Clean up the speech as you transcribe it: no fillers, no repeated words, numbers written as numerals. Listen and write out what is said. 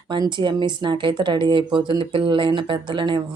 మంచి యమ్మీ స్నాక్ అయితే రెడీ అయిపోతుంది. పిల్లలైనా పెద్దలైనా.